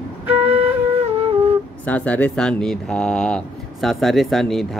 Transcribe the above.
সা সা রে সা নি ধা, সা সা রে সা নি ধা।